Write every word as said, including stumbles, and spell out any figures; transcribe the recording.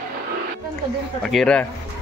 Akira.